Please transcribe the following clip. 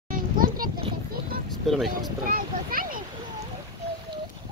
Encuentre pececito. Espérame, hijo, espérame. Traigo, sale.